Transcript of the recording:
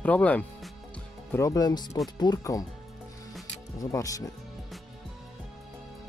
Problem. Problem z podpórką. Zobaczmy.